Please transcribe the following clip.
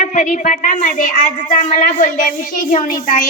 परिपाठामध्ये आजचा मला बोलद्या विषय घेऊन येत आहे.